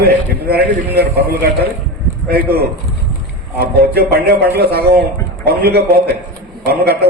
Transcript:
జమీందారు అంటే జమీందారు పన్నులు కట్టాలి. రైతు ఆ వచ్చే పండే పంటలో సగం పన్నులుగా పోతాయి. పన్ను కట్ట.